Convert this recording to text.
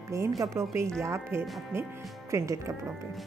Plane कपड़ों पे या फिर अपने प्रिंटेड कपड़ों पे।